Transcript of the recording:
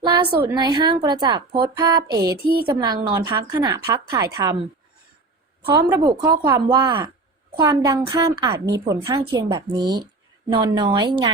ล่าสุดนายห้างประจักษ์โพสต์ภาพเอ๋ที่กำลังนอนพักขณะพักถ่ายทำ พร้อมระบุข้อความว่า ความดังข้ามอาจมีผลข้างเคียงแบบนี้ นอนน้อยงาน